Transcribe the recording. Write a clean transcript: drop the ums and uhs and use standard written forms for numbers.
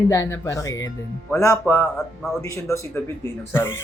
Handa na para kay Eden. Wala pa, at ma-audition daw si David eh, nagsabi.